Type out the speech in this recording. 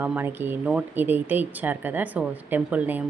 మనకి నోట్ ఇదైతే ఇచ్చారు కదా. So temple name.